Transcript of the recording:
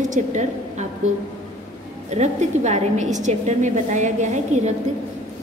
Chapter आपको रक्त के बारे में इस चैप्टर में बताया गया है कि रक्त।